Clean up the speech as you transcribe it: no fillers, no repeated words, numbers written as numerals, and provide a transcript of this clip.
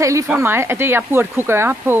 Lige foran mig, er det, jeg burde kunne gøre på.